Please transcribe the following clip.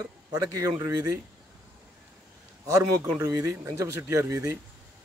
வடக்கு கவுண்டர் வீதி, ஆறுமுக கவுண்டர் வீதி, நஞ்சப்ப செட்டியார் வீதி.